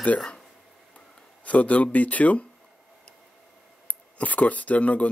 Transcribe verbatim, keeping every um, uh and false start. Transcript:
There. So there'll be two. Of course, they're not going.